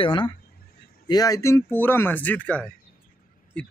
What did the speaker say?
हो ना, ये I think पूरा मस्जिद का है।